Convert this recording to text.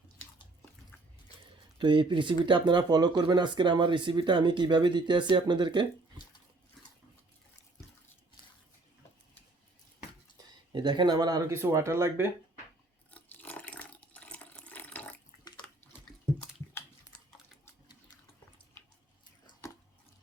তো এই রেসিপিটা আপনারা ফলো করবেন। আজকের আমার রেসিপিটা আমি কিভাবে দিতে আসি আপনাদেরকে, এই দেখেন আমার আরও কিছু ওয়াটার লাগবে।